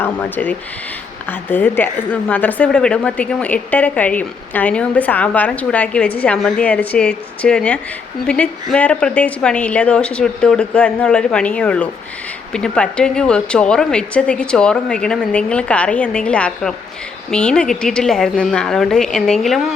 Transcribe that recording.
ഉമ്മ. അത് മദ്രസ ഇവിടെ വിടുമ്പോഴത്തേക്കും 8:30 കഴിയും. അതിന് മുമ്പ് സാമ്പാറും ചൂടാക്കി വെച്ച് ചമ്മന്തി അരച്ച് വെച്ച് കഴിഞ്ഞാൽ പിന്നെ വേറെ പ്രത്യേകിച്ച് പണിയില്ല. ദോശ ചുട്ട് കൊടുക്കുക എന്നുള്ളൊരു പണിയേ ഉള്ളൂ. പിന്നെ പറ്റുമെങ്കിൽ ചോറും വെച്ചത്തേക്ക് ചോറും വെക്കണം, എന്തെങ്കിലും കറി എന്തെങ്കിലും ആക്കണം. മീൻ കിട്ടിയിട്ടില്ലായിരുന്നു ഇന്ന്. അതുകൊണ്ട് എന്തെങ്കിലും.